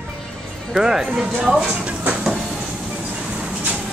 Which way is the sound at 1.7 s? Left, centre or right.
Right.